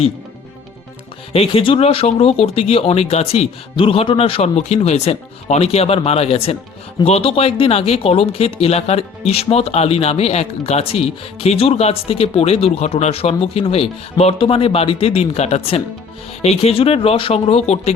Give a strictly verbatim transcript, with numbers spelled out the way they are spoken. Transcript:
এই খেজুর রস সংগ্রহ করতে গিয়ে অনেক গাছই দুর্ঘটনার সম্মুখীন হয়েছেন, অনেকে আবার মারা গেছেন। গত কয়েকদিন আগে কলমক্ষেত এলাকার ইসমত আলী নামে এক গাছি খেজুর গাছ থেকে পড়ে দুর্ঘটনার সম্মুখীন হয়ে বর্তমানে বাড়িতে দিন কাটাচ্ছেন। এই খেজুরের রস সংগ্রহ করতে।